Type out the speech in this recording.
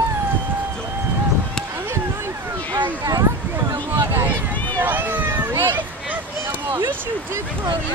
I didn't know you couldn't All right, guys. No more, guys. Hey, no more. You did call.